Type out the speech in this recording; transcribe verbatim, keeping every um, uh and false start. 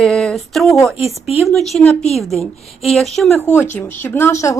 Строго із півночі на південь. І якщо ми хочемо, щоб наша